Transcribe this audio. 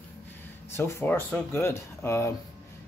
So far, so good.